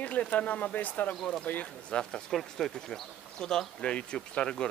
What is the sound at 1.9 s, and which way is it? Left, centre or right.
Speech, left.